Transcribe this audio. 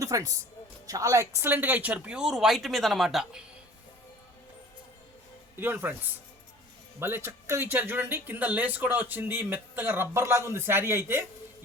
Friends, చాలా excellent గా ఇచ్చారు, ప్యూర్ వైట్ మీద అనమాట. ఇదిగోండి ఫ్రెండ్స్, భలే చక్కగా ఇచ్చారు చూడండి. కింద లేస్ కూడా వచ్చింది, మెత్తగా రబ్బర్ లాగా ఉంది శారీ అయితే.